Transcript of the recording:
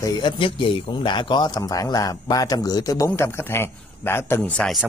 Thì ít nhất gì cũng đã có tầm khoảng là 350 tới 400 khách hàng đã từng xài xong.